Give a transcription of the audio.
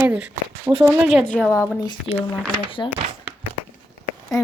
Nedir? Bu sorunun cevabını istiyorum arkadaşlar.